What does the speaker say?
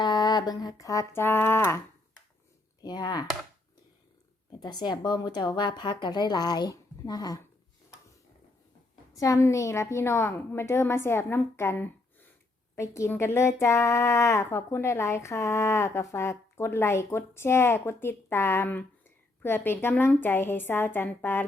เบิ่งคักๆจ้า เพีย เป็นตาแซ่บบ่หมู่เจ้าว่าผักกันหลายๆนะคะ ซ้ำนี่ละพี่น้องมาเด้อมาแซ่บนำกัน ไปกินกันเลยจ้า ขอบคุณหลายๆค่ะก็ฝากกดไลค์กดแชร์กดติดตาม เพื่อเป็นกำลังใจให้สาวจันปา